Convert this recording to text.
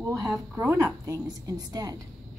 We'll have grown-up things instead.